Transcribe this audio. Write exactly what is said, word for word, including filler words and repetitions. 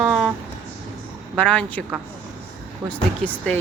Баранчика. Ось такі стейки.